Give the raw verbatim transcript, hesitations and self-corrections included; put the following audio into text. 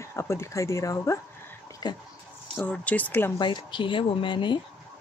आपको दिखाई दे रहा होगा, ठीक है। और जो इसकी लंबाई रखी है वो मैंने।